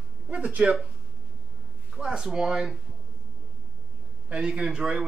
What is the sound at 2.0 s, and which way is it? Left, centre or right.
Speech, centre.